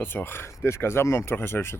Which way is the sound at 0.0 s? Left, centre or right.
Left.